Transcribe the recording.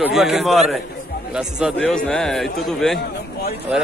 Joguinho, né? Que morre. Graças a Deus, né? E tudo bem. Galera.